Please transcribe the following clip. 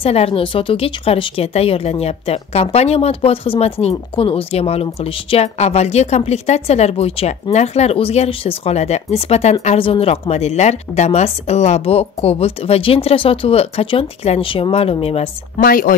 Sotuvga chiqarishga tayyorlanyapti. Kompaniya matbuot xizmatining Kun.uzga ma'lum qilishicha, avvalgi komplektatsiyalar bo'yicha narxlar o'zgarishsiz qoladi. Nisbatan arzonroq modellar Damas, Labo, Cobalt va Gentra sotuvi qachon tiklanishi ma'lum emas. May.